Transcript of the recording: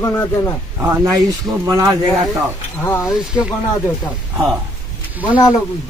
बना देना। हाँ ना, इसको बना देगा तब। हाँ, इसके बना दो तब। हाँ। बना लो।